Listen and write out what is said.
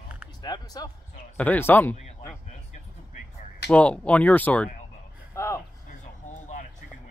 He stabbed himself? I think it's something. Well, on your sword. Oh. There's a whole lot of chicken.